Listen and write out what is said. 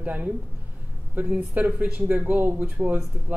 Danube. But instead of reaching their goal, which was the